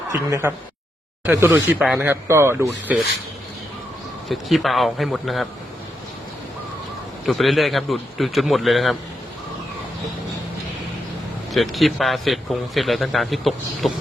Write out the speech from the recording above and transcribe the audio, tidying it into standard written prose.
ทิ้งนะครับ ใช้ตัวดูดขี้ปลานะครับ ก็ดูดเศษ ขี้ปลาออกให้หมดนะครับ ดูดไปเรื่อยๆครับดูดจนหมดเลยนะครับ เศษขี้ปลาเศษผงเศษอะไรต่างๆที่ตก